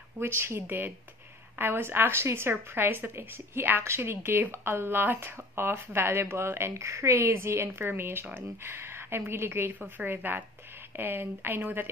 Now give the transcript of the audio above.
Which he did. I was actually surprised that he actually gave a lot of valuable and crazy information. I'm really grateful for that. And I know that